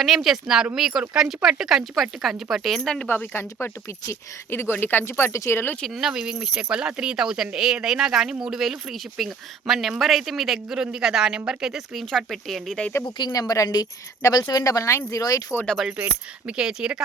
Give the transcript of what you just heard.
ఏం చేస్తున్నారు? మీకు కంచిపట్టు, కంచిపట్టు, కంచిపట్టు. ఏందండి బాబు ఈ కంచిపట్టు పిచ్చి? ఇదిగోండి కంచిపట్టు చీరలు, చిన్న వివింగ్ మిస్టేక్ వల్ల 3000. ఏదైనా కానీ 3000 ఫ్రీ షిప్పింగ్. మన నెంబర్ అయితే మీ దగ్గర ఉంది కదా, ఆ నెంబర్కి అయితే స్క్రీన్ షాట్ పెట్టేయండి. ఇదైతే బుకింగ్ నెంబర్ అండి, 7799084228. మీకు ఏ చీర.